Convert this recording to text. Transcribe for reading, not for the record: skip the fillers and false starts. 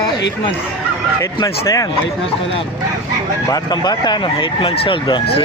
8 months. 8 months na yan. 8 months pa lang. Batang bata, ano? 8 months old, oh.